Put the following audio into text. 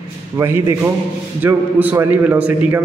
वही देखो जो उस वाली वेलोसिटी का।